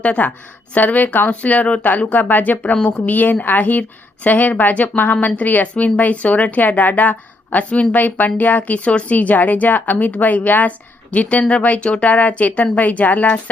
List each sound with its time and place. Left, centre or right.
0.0 s speech: left